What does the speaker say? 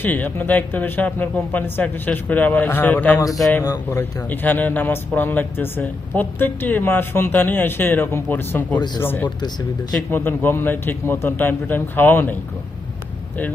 আপনার দায়িত্ব বেশি, আপনার কোম্পানির চাকরি শেষ করে আবার এসে time to time পড়াইতে হয়। এখানে নামাজ পড়ান লাগতেছে। প্রত্যেকটি মা সন্তানই এসে এরকম পরিশ্রম করতেছে, বিদেশে। ঠিক মতন গম নাই, ঠিক মতন time to time খাওয়াও নাই।